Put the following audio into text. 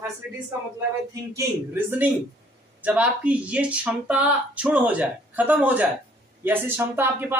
Facilities का मतलब है थिंकिंग, रीजनिंग। जब आपकी ये क्षमता क्षीण हो जाए, खत्म हो जाए, ऐसी क्षमता आपके पास।